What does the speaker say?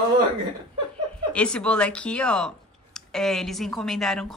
Esse bolo aqui, ó, eles encomendaram.